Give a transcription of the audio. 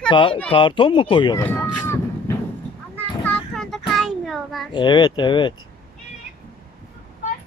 Karton mu koyuyorlar? Onlar kartonda kaymıyorlar. Evet.